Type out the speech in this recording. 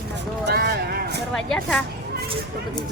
તો ફરવા ગયા હતા તો બધી.